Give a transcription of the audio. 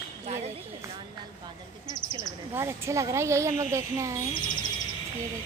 ये देखिए लाल लाल बादल कितने अच्छे लग रहे हैं, बहुत अच्छे लग रहा है। यही हम लोग देखने आए हैं। ये देखिए।